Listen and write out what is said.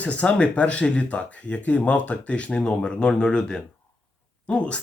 Це самий перший літак, який мав тактичний номер 001. Ну,